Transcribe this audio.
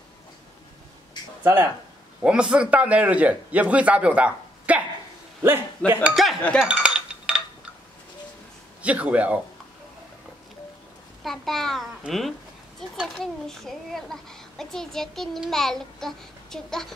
咋了？我们是个大男人家，也不会咋表达。干！来，干干干！一口完啊！爸爸，嗯，今天是你生日了，我姐姐给你买了个这个。